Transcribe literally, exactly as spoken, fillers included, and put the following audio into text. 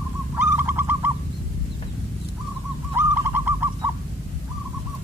(no speech)